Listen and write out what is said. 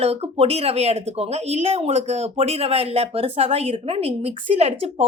அளவுக்கு பொடி ரவையை எடுத்துக்கோங்க. இல்லை உங்களுக்கு பொடி ரவை இல்லை பெருசாக தான் இருக்குன்னா நீங்கள் மிக்சியில் அடித்து.